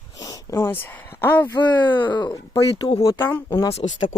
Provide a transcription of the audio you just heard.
Ось. А по итогу там у нас ось такий.